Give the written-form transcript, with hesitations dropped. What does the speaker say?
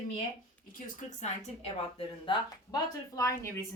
240 santim ebatlarında Butterfly nevresim.